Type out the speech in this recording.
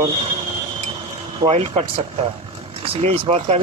और coil cut सकता है। इसलिए इस बात का भी।